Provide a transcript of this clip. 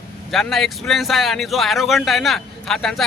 ज्यांना एक्सपिरियन्स आहे आणि जो ॲरोगंट आहे ना, हा त्यांचा.